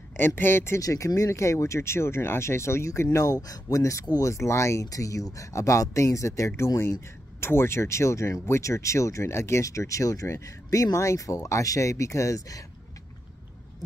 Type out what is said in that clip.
And pay attention, communicate with your children, Ashe, so you can know when the school is lying to you about things that they're doing towards your children, with your children, against your children. Be mindful, Ashe, because